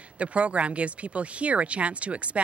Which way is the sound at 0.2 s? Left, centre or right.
Right.